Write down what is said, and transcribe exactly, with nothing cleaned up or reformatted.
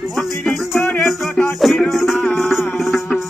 ও পীড়িত করে তা ছেড়ো না।